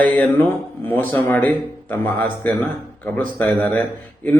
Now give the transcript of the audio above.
ತಾಯಿಯನ್ನು ಮೋಸ ಮಾಡಿ ತಮ್ಮ ಆಸ್ತಿಯನ್ನು ಕಬಳಿಸ್ತಾ ಇದ್ದಾರೆ. ಇನ್ನು.